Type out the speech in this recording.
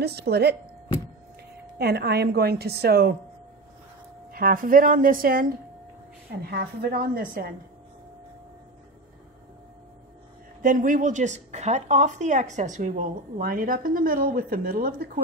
To split it, and I am going to sew half of it on this end and half of it on this end. Then we will just cut off the excess. We will line it up in the middle with the middle of the quilt.